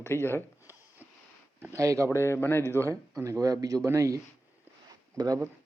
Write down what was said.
થઈ જશે. આ એક આપણે બનાવી દીધો છે અને હવે આ બીજો બનાવીએ, બરાબર.